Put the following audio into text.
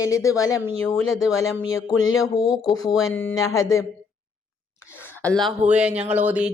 യലിദ് വലം യൂലദ് വലം യകുൽ ലഹു കുഫുവൻ അഹദ്. അല്ലാഹുവേ, ഞങ്ങൾ ഓതി.